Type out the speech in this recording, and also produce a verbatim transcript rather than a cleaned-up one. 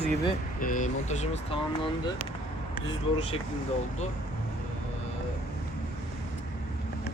Gibi e, montajımız tamamlandı. Düz boru şeklinde oldu. E,